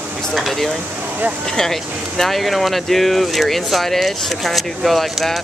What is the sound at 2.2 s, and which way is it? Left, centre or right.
Speech, centre.